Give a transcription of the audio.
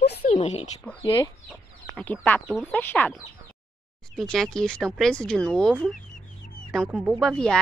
Por cima, gente, porque aqui tá tudo fechado. Os pintinhos aqui estão presos de novo. Estão com bulbo aviário.